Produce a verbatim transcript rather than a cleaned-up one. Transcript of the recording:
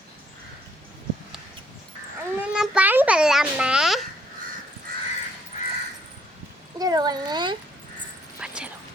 நான் பயன்படலாமே. இதில் ஒன்று. பச்சை.